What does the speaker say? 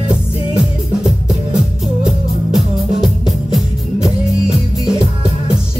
Maybe I should.